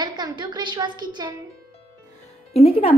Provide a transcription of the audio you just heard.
Welcome to Krishva's Kitchen. இன்றைக்கி நம்ம